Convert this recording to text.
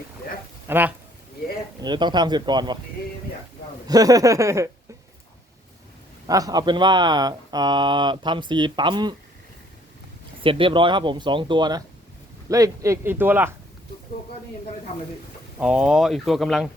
อะนะ เย้ เดี๋ยวต้องทำเสร็จก่อนวะ ไม่อยากเล่าเลย อ่ะเอาเป็นว่าทำสีปั๊ม เสร็จเรียบร้อยครับผมสองตัวนะ แล้วอีกตัวล่ะ ตัวก็นี่ยังไม่ได้ทำเลยพี่ อ๋อ อีกตัวกำลัง